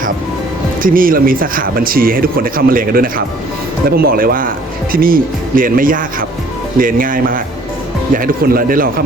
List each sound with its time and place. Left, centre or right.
0.8 s speech: right